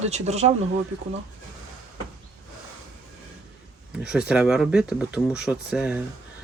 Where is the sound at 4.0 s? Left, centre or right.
Centre.